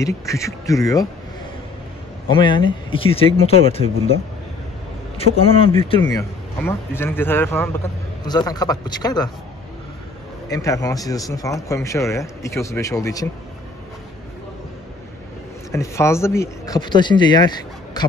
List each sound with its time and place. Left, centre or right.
0.0 s a man's voice: centre
2.2 s a man's voice: centre
10.5 s a man's voice: centre
15.7 s a man's voice: centre